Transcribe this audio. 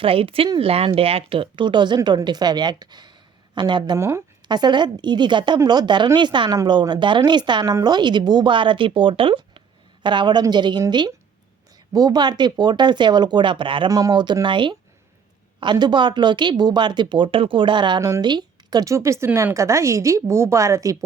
Rights in Land Act 2025 Act అని అర్థము. అసలు ఇది గతంలో ధరణి స్థానంలో ఇది భూభారతి పోర్టల్ రావడం జరిగింది. భూభారతి పోర్టల్ సేవలు కూడా ప్రారంభమవుతున్నాయి. అందుబాటులోకి భూభారతి పోర్టల్ కూడా రానుంది. ఇక్కడ చూపిస్తున్నాను కదా, ఇది భూభారతి.